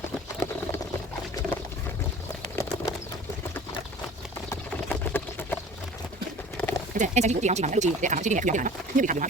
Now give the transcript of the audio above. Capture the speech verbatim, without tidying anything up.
အဲ့အဲ့ကိုတရားကြည့်ပါမယ်လို့ကြည့်တဲ့အခါမှာကြည့်နေပြရနော်ညပြပြီးမှ။